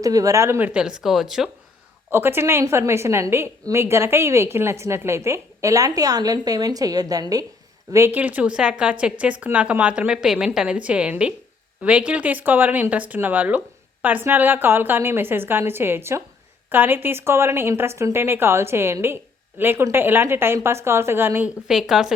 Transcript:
వివరాలు మీరు తెలుసుకోవచ్చు. ఒక చిన్న ఇన్ఫర్మేషన్ అండి, మీకు గనక ఈ వెహికల్ నచ్చినట్లయితే ఎలాంటి ఆన్లైన్ పేమెంట్ చేయొద్దండి. వెహికల్ చూశాక, చెక్ చేసుకున్నాక మాత్రమే పేమెంట్ అనేది చేయండి. వెహికల్ తీసుకోవాలని ఇంట్రెస్ట్ ఉన్న వాళ్ళు పర్సనల్గా కాల్ కానీ మెసేజ్ కానీ చేయొచ్చు. కానీ తీసుకోవాలని ఇంట్రెస్ట్ ఉంటేనే కాల్ చేయండి. లేకుంటే ఎలాంటి టైంపాస్ కాల్స్ కానీ ఫేక్ కాల్స్.